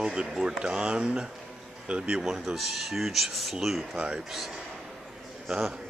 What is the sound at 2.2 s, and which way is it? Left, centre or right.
Speech, centre.